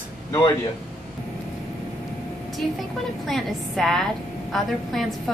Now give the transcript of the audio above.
No idea. Do you think when a plant is sad, other plants